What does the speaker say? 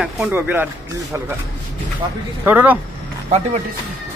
खन्द'आ बिराद गिलु फालुखा। थ' थ' बारदो बारदो।